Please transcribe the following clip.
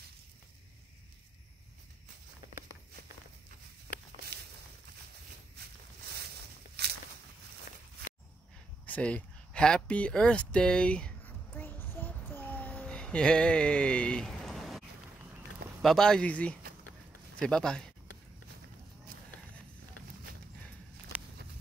Say, Happy Earth Day! Happy Earth Day. Yay! Bye-bye, Zizi. Say bye-bye.